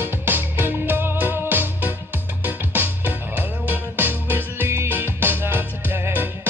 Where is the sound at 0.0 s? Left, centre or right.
Right.